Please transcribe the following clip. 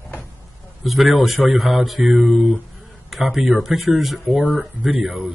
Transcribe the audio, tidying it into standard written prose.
This video will show you how to copy your pictures or videos.